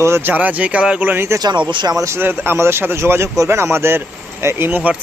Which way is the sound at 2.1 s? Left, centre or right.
Right.